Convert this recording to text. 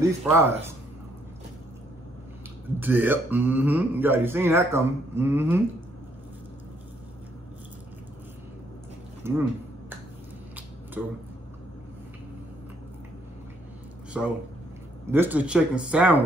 These fries. Dip. Mm-hmm. You already seen that come. Mm-hmm. Mm. So this the chicken sandwich.